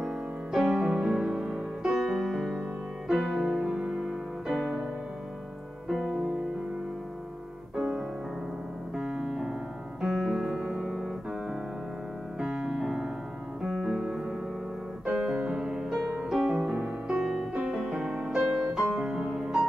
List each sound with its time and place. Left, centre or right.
0.0 s music: centre
3.4 s music: centre
5.9 s music: centre
7.7 s music: centre
10.6 s music: centre
12.4 s piano: centre
13.6 s music: centre
15.0 s keyboard: centre
15.9 s music: centre